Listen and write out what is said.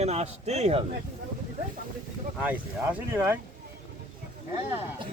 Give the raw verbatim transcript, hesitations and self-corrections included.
আসতেই হবে। আইসে আসেনি ভাই।